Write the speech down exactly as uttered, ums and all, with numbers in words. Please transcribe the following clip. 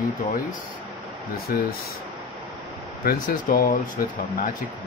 New toys. This is Princess Dolls with her magic.